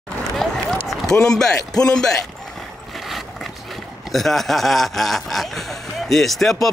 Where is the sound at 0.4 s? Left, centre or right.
Centre.